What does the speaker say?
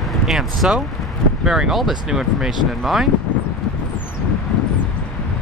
And so, bearing all this new information in mind,